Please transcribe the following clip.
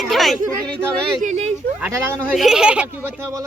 ফুটিয়ে নিতে হবে। আঠা লাগানো হয়ে গেল, এবার কি করতে হবে বলো?